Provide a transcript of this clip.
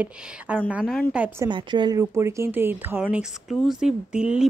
আর নানান টাইপসের ম্যাটেরিয়ালের উপরে কিন্তু এই ধরনের এক্সক্লুসিভ দিল্লি।